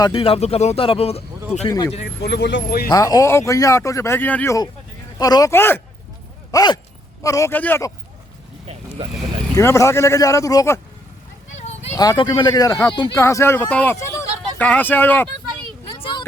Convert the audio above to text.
ਸਾਡੀ ਰੱਬ ਕਦੋਂ ਤਾਂ ਰੱਬ ਤੁਸੀਂ ਨਹੀਂ ਹੋ। ਬੋਲੋ ਬੋਲੋ ਕੋਈ। ਹਾਂ, ਉਹ ਗਈਆਂ, ਆਟੋ 'ਚ ਬਹਿ ਗਈਆਂ ਜੀ ਉਹ। ਉਹ ਰੋਕ ਓਏ, ਓਏ ਉਹ ਰੋਕ ਹੈ ਜੀ ਆਟੋ। ਕਿਵੇਂ ਬਿਠਾ ਕੇ ਲੈ ਕੇ ਜਾ ਰਿਹਾ ਤੂੰ? ਰੋਕ ਆਟੋ, ਕਿਵੇਂ ਲੈ ਕੇ ਜਾ ਰਿਹਾ? हाँ, तुम कहाँ से आए हो, बताओ आप कहाँ से आए हो आप?